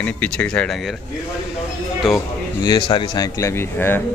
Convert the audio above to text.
नहीं, पीछे की साइड है गियर। तो ये सारी साइकिलें भी है।